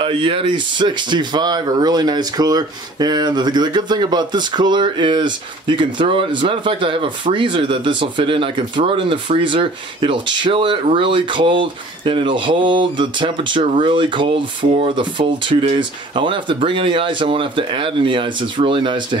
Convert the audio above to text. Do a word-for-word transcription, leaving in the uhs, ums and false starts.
A Yeti sixty-five, a really nice cooler. And the, the good thing about this cooler is you can throw it, as a matter of fact, I have a freezer that this will fit in. I can throw it in the freezer. It'll chill it really cold, and it'll hold the temperature really cold for the full two days. I won't have to bring any ice. I won't have to add any ice. It's really nice to